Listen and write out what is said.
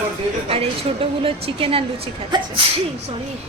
আর এই ছোটগুলো চিকেন আর লুচি খাচ্ছে। সরি।